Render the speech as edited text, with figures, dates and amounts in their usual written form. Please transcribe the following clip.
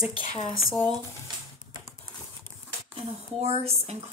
A castle and a horse and